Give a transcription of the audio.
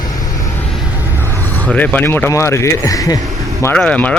ஒரே பனிமூட்டமாக இருக்குது. மழை.